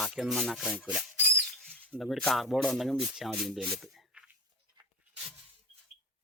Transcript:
ബാക്കിയൊന്നും വന്ന് ആക്രമിക്കൂല. എന്തെങ്കിലും ഒരു കാർഡ്ബോർഡോ എന്തെങ്കിലും വിരിച്ചാൽ മതി ഇതിന്റെ അകത്ത്.